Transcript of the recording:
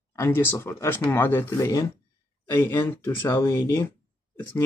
عندي 0. اشنو معادلة ال AN؟ AN تساوي لي. 2.